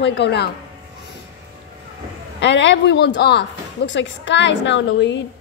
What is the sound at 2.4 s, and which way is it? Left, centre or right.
Speech, left.